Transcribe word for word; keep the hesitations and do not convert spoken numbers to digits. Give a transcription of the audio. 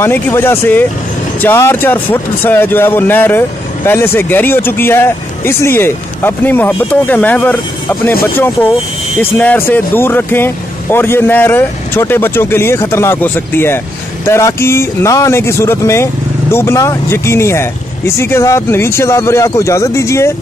आने की वजह से चार चार फुट जो है वो नहर पहले से गहरी हो चुकी है। इसलिए अपनी मोहब्बतों के महवर अपने बच्चों को इस नहर से दूर रखें और ये नहर छोटे बच्चों के लिए ख़तरनाक हो सकती है। तैराकी ना आने की सूरत में डूबना यकीनी है। इसी के साथ नवीद शहजाद वरिया को इजाज़त दीजिए।